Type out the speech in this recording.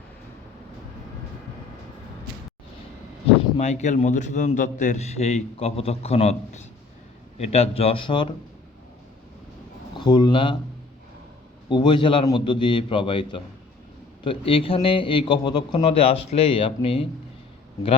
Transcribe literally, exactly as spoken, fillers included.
Michael Madhusudan দত্তের সেই কপোতাক্ষ নদ, এটা যশোর, খুলনা উভয় জেলার মধ্য দিয়ে প্রবাহিত। তো এখানে এই কপোতাক্ষ নদে আসলেই আপনি।